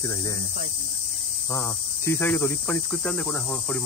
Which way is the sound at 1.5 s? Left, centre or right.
Centre.